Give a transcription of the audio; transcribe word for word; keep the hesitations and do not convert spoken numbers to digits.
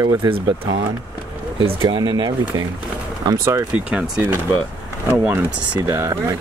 With his baton, his gun and everything. I'm sorry if you can't see this, but I don't want him to see that.